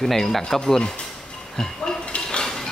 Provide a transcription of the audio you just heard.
Cái này cũng đẳng cấp luôn.